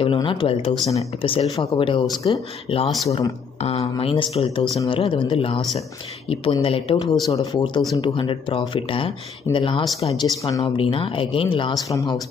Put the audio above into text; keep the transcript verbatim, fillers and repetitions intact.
எவ்வளோனா twelve thousand. இப்போ self occupied ஹவுஸ்க்கு loss வரும், minus twelve thousand வரும், அது வந்து லாஸு. இப்போ இந்த let out ஹவுஸோட four thousand two hundred ப்ராஃபிட்டை இந்த லாஸ்க்கு அட்ஜஸ்ட் பண்ணோம் அப்படின்னா again loss from house.